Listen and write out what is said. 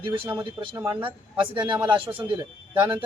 अधिवेशनामध्ये प्रश्न मांडणार असे त्यांनी आम्हाला आश्वासन दिलं. त्यानंतर.